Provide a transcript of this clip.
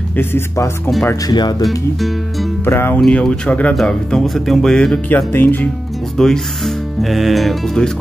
Esse espaço compartilhado aqui para unir o útil ao agradável. Então você tem um banheiro que atende os dois.